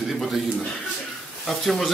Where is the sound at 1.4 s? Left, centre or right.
Centre.